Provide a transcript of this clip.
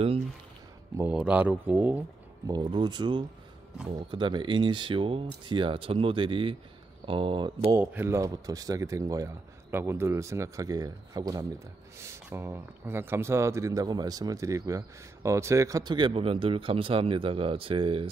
뭐 라르고, 뭐 루즈, 뭐 그다음에 이니시오, 디아 전 모델이 너 벨라부터 시작이 된 거야 라고 늘 생각하게 하곤 합니다. 항상 감사드린다고 말씀을 드리고요. 제 카톡에 보면 늘 감사합니다가 제